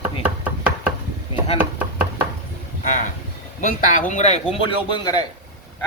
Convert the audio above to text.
นี่ นี่หั่น เบิ่งตาผมก็ได้ ผมบ่เหลียวเบิ่งก็ได้